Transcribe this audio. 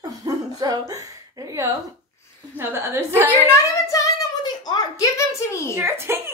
So, there you go. Now the other side. You're not even telling them what they are. Give them to me. You're taking